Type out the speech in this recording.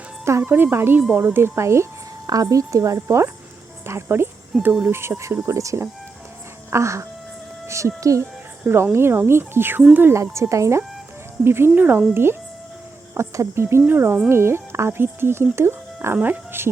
তারপরে বাড়ির বড়দের পায়ে আবির দেওয়ার পর তারপরে দোল উৎসব শুরু করেছিলাম। আহা, শিবকে রঙে রঙে কী সুন্দর লাগছে, তাই না? বিভিন্ন রং দিয়ে, অর্থাৎ বিভিন্ন রঙের আবির দিয়ে কিন্তু আমার শিব।